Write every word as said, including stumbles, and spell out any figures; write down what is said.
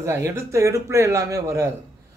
தான். எடுத்த எடுப்பில் எல்லாமே வராது.